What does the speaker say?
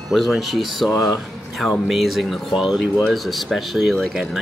Was when she saw how amazing the quality was, especially like at night.